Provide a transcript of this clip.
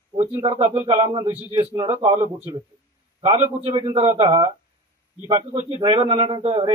వచ్చిన తర్వాత అబ్దుల్ కలాం గారిని రిసీవ్ చేసుకున్నాడు, కారులో కూర్చోబెట్టి. కారులో కూర్చోబెట్టిన తర్వాత ఈ పక్కకు వచ్చి డ్రైవర్ అన్నాడంటే, అరే.